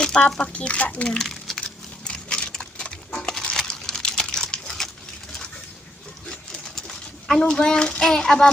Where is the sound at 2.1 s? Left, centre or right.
Centre.